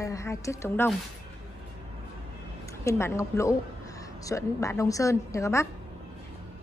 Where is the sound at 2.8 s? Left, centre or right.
Centre.